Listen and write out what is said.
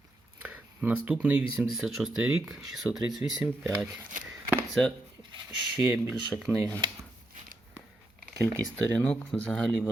Наступний 86 рік, 638 5. Це ще більша книга. Кількість сторінок взагалі.